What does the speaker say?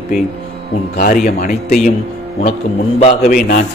உன் காரியம் அனைத்தையும் உனக்கு முன்பாகவே நான்.